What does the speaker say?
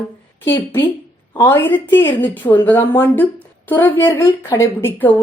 கிபி 1209ஆம் ஆண்டு துறவியர்கள் கடைபிடிக்க.